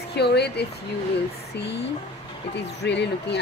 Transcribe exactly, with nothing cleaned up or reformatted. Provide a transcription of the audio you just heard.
Cure it, if you will see, it is really looking.